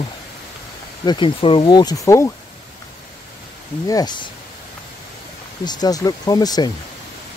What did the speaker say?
Looking for a waterfall. And yes, this does look promising.